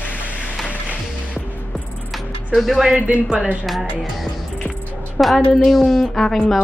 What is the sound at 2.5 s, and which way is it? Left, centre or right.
Speech, centre.